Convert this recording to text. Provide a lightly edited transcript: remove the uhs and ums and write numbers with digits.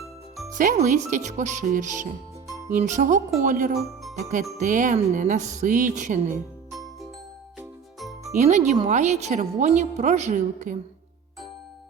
Це листячко ширше, іншого кольору, таке темне, насичене. Іноді має червоні прожилки.